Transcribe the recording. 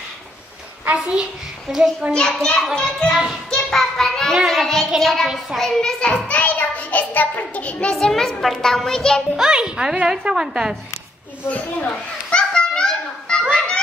Así puedes ponerte. Yo creo que Papá Noel no, porque no pesa. Pues nos has traído esto porque nos hemos portado muy bien. ¡Uy! A ver si aguantas. ¿Y por qué no? ¡Papá Noel! ¡Papá Noel!